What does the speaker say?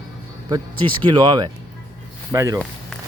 25 kilo આવે બાજરો.